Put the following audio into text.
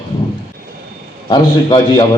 அரசு காஜி அவர்.